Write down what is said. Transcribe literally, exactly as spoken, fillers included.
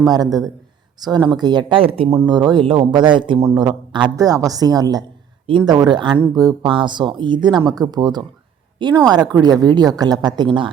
இருந்தது. ஸோ நமக்கு எட்டாயிரத்தி முந்நூறோ இல்லை ஒம்பதாயிரத்தி முந்நூறோ அது அவசியம் இல்லை. இந்த ஒரு அன்பு பாசம் இது நமக்கு போதும். இன்னும் வரக்கூடிய வீடியோக்களில் பார்த்திங்கன்னா.